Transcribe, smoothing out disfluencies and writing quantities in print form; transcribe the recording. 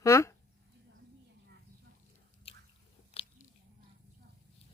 ฮะ